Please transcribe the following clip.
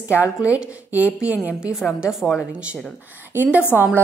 Calculate AP and MP from the following schedule. இந்த formula.